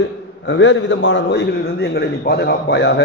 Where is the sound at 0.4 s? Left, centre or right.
Left.